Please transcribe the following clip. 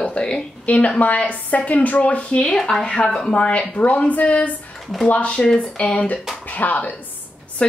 Filthy. In my second drawer here, I have my bronzers, blushes, and powders. So